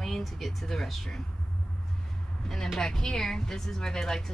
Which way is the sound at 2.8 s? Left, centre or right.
Centre.